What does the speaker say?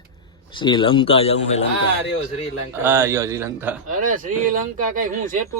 શ્રીલંકા જવું છે, લંકા. હા રહ્યો શ્રીલંકા. હા, યો શ્રીલંકા. અરે શ્રીલંકા કઈ હું સેટું.